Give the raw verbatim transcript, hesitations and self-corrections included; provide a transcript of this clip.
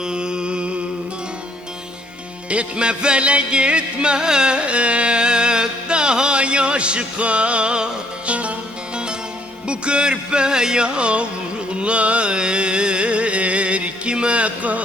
Etme felek etme, daha yaşı kaç. Bu körpe yavrular kime kaç?